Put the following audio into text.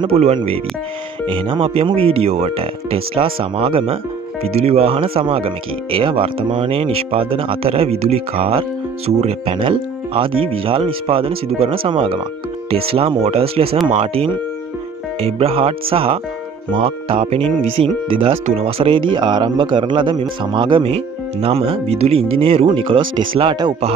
පුළුවන් වේවි. එහෙනම් අපි යමු වීඩියෝවට. ටෙස්ලා සමාගම විදුලි වාහන සමාගමකි. එය වර්තමානයේ නිෂ්පාදන අතර විදුලි කාර්, සූර්ය පැනල් ආදී විශාල නිෂ්පාදන සිදු කරන සමාගමක්. ටෙස්ලා මෝටර්ස් ලෙස මාටින් එබ්‍රහාට් සහ මාක් ටාපෙනින් විසින් 2003 වසරේදී ආරම්භ කරන ලද මෙම සමාගමේ නම විදුලි ඉංජිනේරු නිකොලස් ටෙස්ලාට උපහාසයක්.